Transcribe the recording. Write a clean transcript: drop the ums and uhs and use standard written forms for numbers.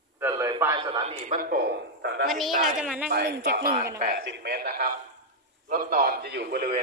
เดินเลยป้ายสถานีบ้านโป่งทางด้าน วันนี้เราจะมานั่ง 171กันนะ 80 เมตรนะครับ รถนอนจะอยู่บริเวณ